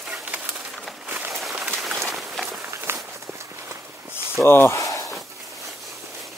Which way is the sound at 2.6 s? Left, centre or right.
Right.